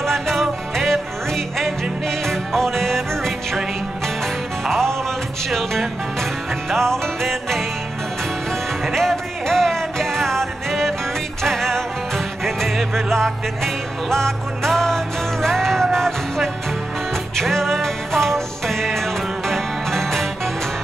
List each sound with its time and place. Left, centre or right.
0.0 s music: centre
4.6 s music: centre
8.8 s music: centre